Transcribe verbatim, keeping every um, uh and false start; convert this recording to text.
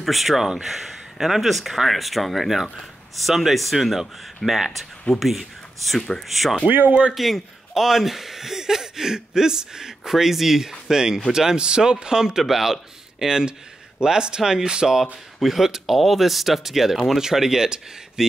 Super strong. And I'm just kind of strong right now. Someday soon though, Matt will be super strong. We are working on this crazy thing, which I'm so pumped about. And last time you saw, we hooked all this stuff together. I wanna try to get the